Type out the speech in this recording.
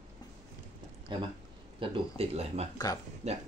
เห็นไหมจะดูดติดเลยไหม ครับ เนี่ย